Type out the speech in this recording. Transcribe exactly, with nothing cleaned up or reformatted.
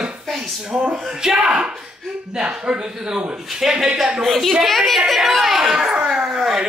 Face, hold on. Shut up! Now, hurry, let's get it over with. You can't make that noise. You can't make the noise. All right, all right, all right.